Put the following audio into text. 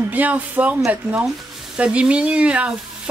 Bien fort maintenant. Ça diminue à